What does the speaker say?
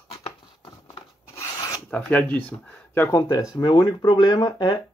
Tá afiadíssima. O que acontece? O meu único problema é